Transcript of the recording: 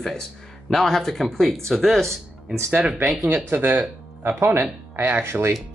Face. Now I have to complete. So this, instead of banking it to the opponent, I actually